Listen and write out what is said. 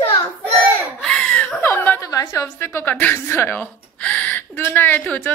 없어요. 엄마도 맛이 없을 것 같았어요. 누나의 도전.